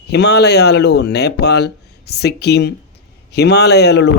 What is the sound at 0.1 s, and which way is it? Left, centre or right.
Speech, left.